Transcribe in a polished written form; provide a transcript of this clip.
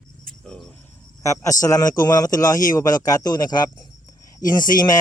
เออ ครับอัสสลามุอะลัยกุมวะเราะมะตุลลอฮิวะบะเราะกาตุฮ์นะครับ อินซีแม